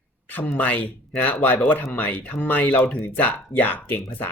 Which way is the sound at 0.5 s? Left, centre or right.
Left.